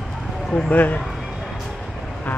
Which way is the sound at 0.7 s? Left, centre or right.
Left.